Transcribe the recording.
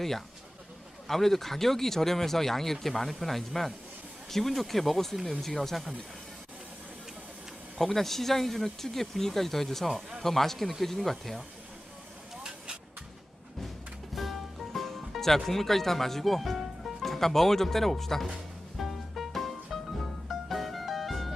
양. 아무래도 가격이 저렴해서 양이 그렇게 많은 편은 아니지만 기분 좋게 먹을 수 있는 음식이라고 생각합니다. 거기다 시장이 주는 특유의 분위기까지 더해줘서 더 맛있게 느껴지는 것 같아요. 자, 국물까지 다 마시고 잠깐 멍을 좀 때려봅시다.